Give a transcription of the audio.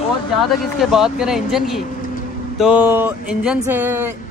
और जहाँ तक इसके बात करें इंजन की, तो इंजन से।